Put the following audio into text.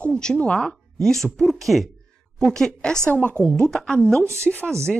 Continuar isso. Por quê? Porque essa é uma conduta a não se fazer.